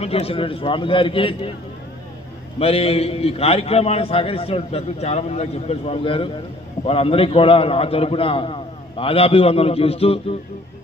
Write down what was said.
చేసినటువంటి స్వామి గారికి, మరి ఈ కార్యక్రమాన్ని సహకరిస్తున్న పెద్దలు చాలా మంది నాకు చెప్పారు స్వామి గారు, వారందరికీ కూడా నా తరపున పాదాభివందనం చేస్తూ.